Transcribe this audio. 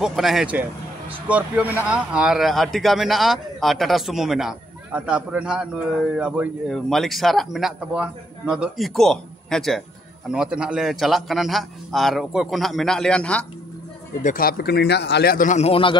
ᱠᱟᱱᱟ, ᱦᱮᱸ ᱪᱮ? ᱥᱠᱚᱨᱯᱤᱭᱳ ᱢᱮᱱᱟᱜᱼᱟ ᱟᱨ ᱟᱨᱴᱤᱜᱟ ᱢᱮᱱᱟᱜᱼᱟ ᱟᱨ ᱴᱟᱴᱟ ᱥᱩᱢᱳ ᱢᱮᱱᱟᱜᱼᱟ᱾ ᱟᱨ ᱛᱟᱨᱯᱚᱨᱮ ᱱᱟᱦᱟᱜ ᱱᱩᱭ ᱟᱵᱚᱭᱤᱡ ᱢᱟᱹᱞᱤᱠ ᱥᱟᱨᱟᱜ ᱢᱮᱱᱟᱜ ᱛᱟᱵᱚᱣᱟ, ᱱᱚᱣᱟ ᱫᱚ ᱤᱠᱳ, ᱦᱮᱸ ᱪᱮ? ᱟᱨ ᱱᱚᱣᱟᱛᱮ ᱱᱟᱦᱟᱜ ᱞᱮ ᱪᱟᱞᱟᱜ ᱠᱟᱱᱟ ᱱᱟᱦᱟᱜ᱾ ᱟᱨ ᱚᱠᱚᱭ ᱠᱚ ᱱᱟᱦᱟᱜ ᱢᱮᱱᱟᱜ ᱞᱮᱭᱟ ᱱᱟᱦᱟᱜ, ᱫᱮᱠᱷᱟᱣ ᱟᱯᱮ ᱠᱟᱹᱱᱟᱹᱧ ᱱᱟᱦᱟᱜ᱾ ᱟᱞᱮᱭᱟᱜ ᱫᱚ ᱱᱟᱦᱟᱜ ᱱᱚᱜᱼᱚ ᱱᱟ।